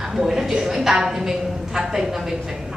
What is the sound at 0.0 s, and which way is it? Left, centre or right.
A woman's voice, centre.